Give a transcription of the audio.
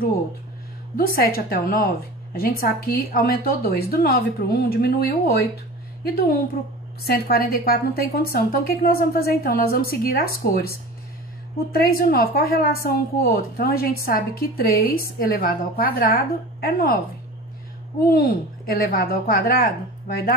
Para o outro. Do 7 até o 9, a gente sabe que aumentou 2. Do 9 para o 1, diminuiu 8. E do 1 para o 144 não tem condição. Então, o que que nós vamos fazer então? Nós vamos seguir as cores. O 3 e o 9, qual a relação um com o outro? Então, a gente sabe que 3 elevado ao quadrado é 9. O 1 elevado ao quadrado vai dar